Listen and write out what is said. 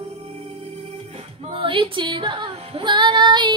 もう一度笑い。